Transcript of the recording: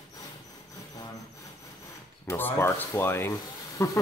No sparks flying.